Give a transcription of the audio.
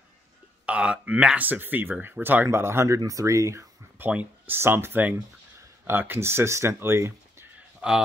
Massive fever. We're talking about 103 point something consistently.